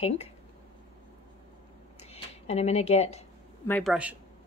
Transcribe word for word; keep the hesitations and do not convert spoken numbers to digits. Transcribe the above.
Pink. And I'm gonna get my brush.